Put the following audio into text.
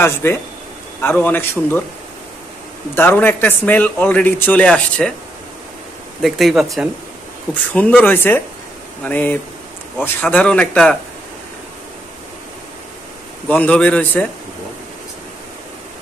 আসবে আরো অনেক সুন্দর, দারুণ একটা স্মেল অলরেডি চলে আসছে, দেখতেই পাচ্ছেন খুব সুন্দর হয়েছে, মানে অসাধারণ একটা গন্ধ বের হয়েছে।